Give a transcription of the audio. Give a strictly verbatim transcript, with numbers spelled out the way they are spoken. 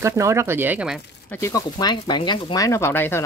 Kết nối rất là dễ các bạn. Nó chỉ có cục máy, các bạn gắn cục máy nó vào đây thôi.